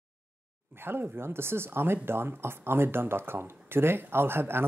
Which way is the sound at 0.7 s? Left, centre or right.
Right.